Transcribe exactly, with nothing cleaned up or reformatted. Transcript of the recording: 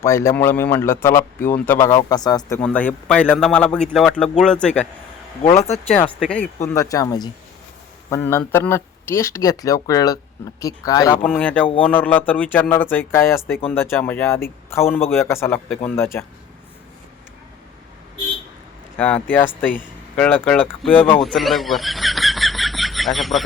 पाहिल्यामुळं मी म्हटलं चला पिऊन तर बघावं कसं असतं कुंदा. हे पहिल्यांदा मला बघितलं वाटलं गुळच आहे काय, गुळाचाच चहा असते काय कुंदा चहा म्हणजे. पण नंतर ना टेस्ट घेतल्यावर कळलं नक्की काय. आपण ह्याच्या ओनरला तर विचारणारच आहे काय असते कुंदा चहा म्हणजे. आधी खाऊन बघूया कसा लागतोय कुंदा चहा. हां, ते असतंय, कळलं कळलं. पिय भाऊ, चल लवकर. अशा प्रकारे.